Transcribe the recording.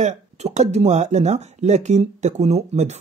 تقدمها لنا، لكن تكون مدفوعة.